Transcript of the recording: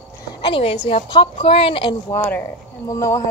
Anyways, we have popcorn and water, and Multnomah.